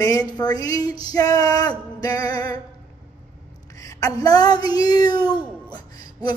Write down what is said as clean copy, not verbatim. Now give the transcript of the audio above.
Meant for each other. I love you with